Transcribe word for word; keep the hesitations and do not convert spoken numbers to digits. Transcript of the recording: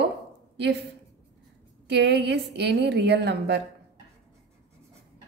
If k is any real number.